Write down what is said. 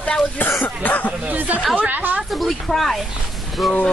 That was really bad. I would possibly cry.